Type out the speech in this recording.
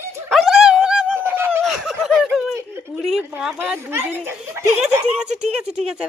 উড়ি বাবা, দুজনে। ঠিক আছে, ঠিক আছে, ঠিক আছে, ঠিক আছে।